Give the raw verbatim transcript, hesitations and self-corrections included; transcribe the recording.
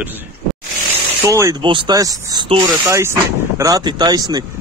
Tūlīt būs tests, stūre taisni, rati taisni.